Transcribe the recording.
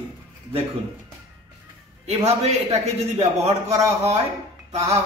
দেখুন, এভাবে এটাকে যদি ব্যবহার করা হয় তাহলে।